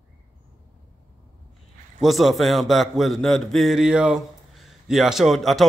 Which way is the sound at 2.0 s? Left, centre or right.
Centre.